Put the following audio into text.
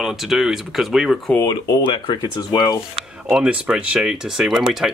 On to do is because we record all our crickets as well on this spreadsheet to see when we take